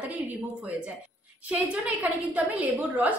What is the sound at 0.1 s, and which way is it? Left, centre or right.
A woman's voice, right.